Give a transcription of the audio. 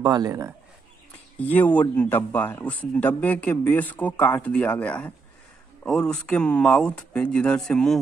लेना है। ये वो डब्बा है, उस डब्बे के बेस को काट दिया गया है और उसके माउथ पे जिधर से मुंह।